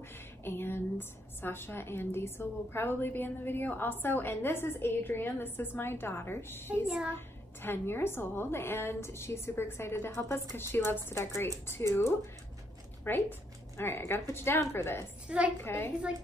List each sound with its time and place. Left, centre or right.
0.4 s a woman's voice: left
13.0 s a woman's voice: left
15.2 s a woman's voice: centre
15.6 s a woman's voice: left